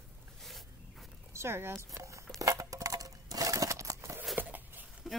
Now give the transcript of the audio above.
Sorry, guys.